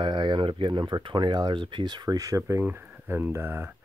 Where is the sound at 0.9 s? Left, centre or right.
Right.